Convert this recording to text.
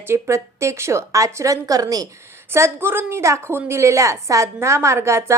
प्रत्यक्ष आचरण करणे, सद्गुरूंनी दाखवून दिलेल्या साधना मार्गाचा.